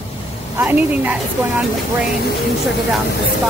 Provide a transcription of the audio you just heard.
Anything that is going on in the brain can trickle down to the spine.